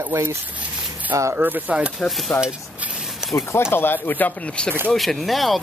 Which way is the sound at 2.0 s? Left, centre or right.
Centre.